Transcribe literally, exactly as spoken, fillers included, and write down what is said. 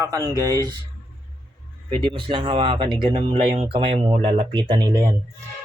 Hawakan guys. Pwede mo silang hawakan. Iganon mo lang yung kamay mo, lalapitan nila yan.